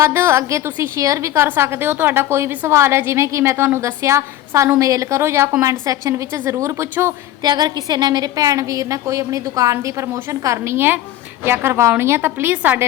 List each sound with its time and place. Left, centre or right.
0.0 s a woman's voice: right
7.4 s a woman's voice: right